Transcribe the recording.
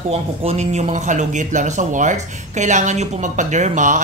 Po ang kuko ninyo mga kalugit, lalo sa warts, kailangan nyo po magpa-derma.